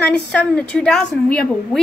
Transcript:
97 to 2000, we have a